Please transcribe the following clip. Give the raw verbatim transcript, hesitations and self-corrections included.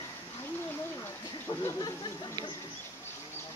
ありはないわ。